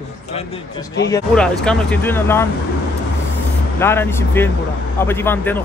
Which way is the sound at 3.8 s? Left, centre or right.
Centre.